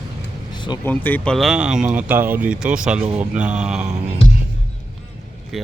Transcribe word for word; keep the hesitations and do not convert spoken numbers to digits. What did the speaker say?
So konti pala ang mga tao dito sa loob ng.